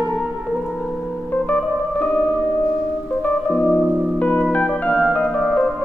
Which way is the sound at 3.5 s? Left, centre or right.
Centre.